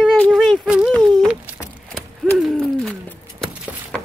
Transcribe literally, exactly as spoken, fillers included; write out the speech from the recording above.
Ran away from me. Hmm.